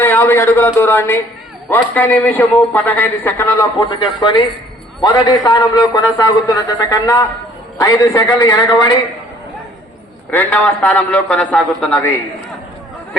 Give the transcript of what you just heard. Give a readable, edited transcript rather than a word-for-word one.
50 అడుగుల దూరాన్ని 1 నిమిషము 15 సెకండ్లలో పూర్తి చేసుకొని మొదటి స్థానంలో కొనసాగుతున్న జత కన్నా 5 సెకండ్లు వెనకబడి రెండవ స్థానంలో కొనసాగుతున్నవి.